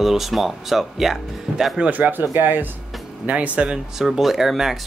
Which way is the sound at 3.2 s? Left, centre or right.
Right.